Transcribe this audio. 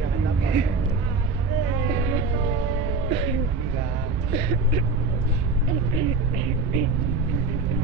Amiga.